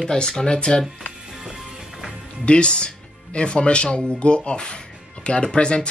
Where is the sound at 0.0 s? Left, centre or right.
Centre.